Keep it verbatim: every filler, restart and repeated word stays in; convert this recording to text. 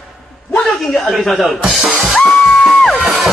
もちろんキング、あげしましょう。